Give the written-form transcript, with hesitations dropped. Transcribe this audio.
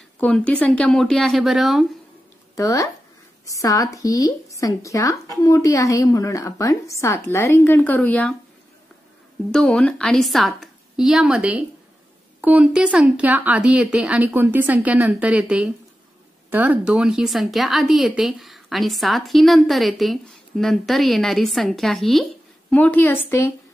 कोणती संख्या मोठी आहे बरं? तर 7 ही संख्या मोठी आहे, म्हणून आपण 7ला रिंगण करूया. 2 आणि 7 यामध्ये कोणती संख्या आधी येते आणि कोणती संख्या नंतर येते? तर 2 ही संख्या आधी येते आणि 7 ही नंतर येते. नंतर येणारी संख्या ही मोठी असते.